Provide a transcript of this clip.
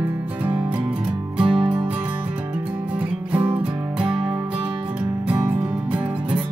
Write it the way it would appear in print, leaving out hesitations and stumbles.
(no speech)